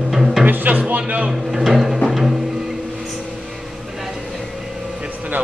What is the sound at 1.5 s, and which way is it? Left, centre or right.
Music, centre.